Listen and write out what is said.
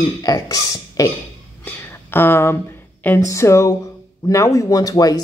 2xa. And so now we want y